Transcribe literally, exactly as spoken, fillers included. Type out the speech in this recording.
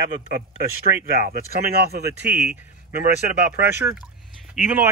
Have a, a, a straight valve that's coming off of a T. Remember I said about pressure? Even though I